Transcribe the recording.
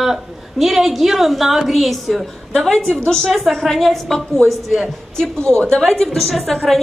Не реагируем на агрессию. Давайте в душе сохранять спокойствие, тепло. Давайте в душе сохранять.